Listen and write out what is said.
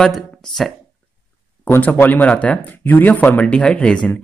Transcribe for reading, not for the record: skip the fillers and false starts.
बाद कौन सा पॉलीमर आता है, urea formaldehyde resin.